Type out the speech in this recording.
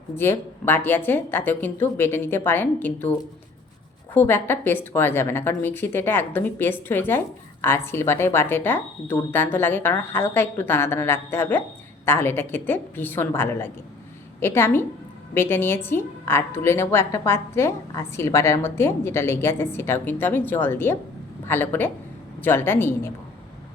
যে বাটি আছে তাতেও কিন্তু বেটে নিতে পারেন, কিন্তু খুব একটা পেস্ট করা যাবে না, কারণ মিক্সিতে এটা একদমই পেস্ট হয়ে যায়। আর শিলবাটায় বাটে এটা দুর্দান্ত লাগে, কারণ হালকা একটু দানা দানা রাখতে হবে, তাহলে এটা খেতে ভীষণ ভালো লাগে। এটা আমি বেটে নিয়েছি আর তুলে নেব একটা পাত্রে। আর শিলবাটার মধ্যে যেটা লেগে আছে সেটাও কিন্তু আমি জল দিয়ে ভালো করে জলটা নিয়ে নেব।